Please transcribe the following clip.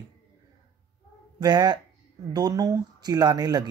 वह दोनों चिल्लाने लगी।